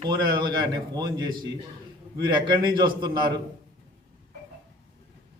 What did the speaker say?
Phone వెళ్ళగానే phone చేసి మీరు ఎక్కడి నుంచి వస్తున్నారు?